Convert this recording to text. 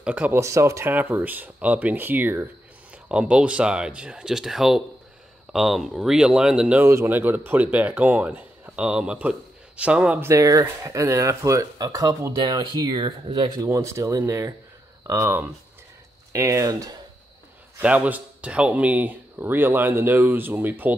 A couple of self-tappers up in here on both sides just to help realign the nose when I go to put it back on. I put some up there, and then I put a couple down here. There's actually one still in there. And that was to help me realign the nose when we pulled